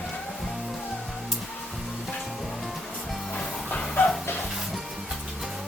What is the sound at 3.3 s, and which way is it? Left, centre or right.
Music, left.